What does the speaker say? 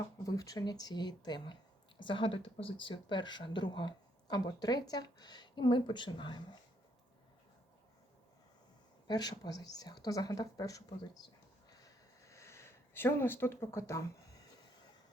Вивчення цієї теми. Загадуйте позицію перша, друга або третя, і ми починаємо. Перша позиція. Хто загадав першу позицію? Що у нас тут по котам?